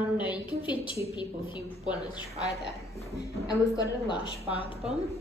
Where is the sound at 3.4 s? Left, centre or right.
Centre.